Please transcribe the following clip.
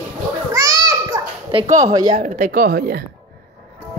Te cojo ya, a ver, te cojo ya.